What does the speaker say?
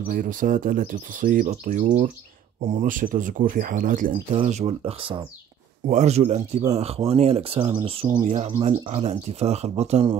الفيروسات التي تصيب الطيور ومنشط الذكور في حالات الإنتاج والإخصاب. وأرجو الانتباه أخواني، الإكثار من الثوم يعمل على انتفاخ البطن.